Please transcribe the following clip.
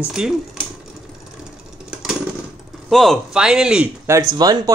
Steel. Oh, finally, that's 1.